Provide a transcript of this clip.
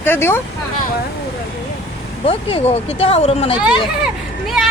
काय देऊ? बघ की गो, किती हावर म्हणायची. मी.